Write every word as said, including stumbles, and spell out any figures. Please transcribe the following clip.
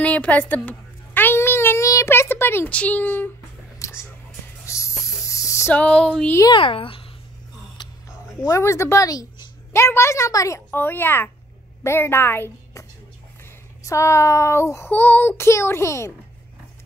Need to press the. I mean, I need to press the button. Ching. So yeah. Where was the buddy? There was nobody. Oh yeah, Bear died. So who killed him?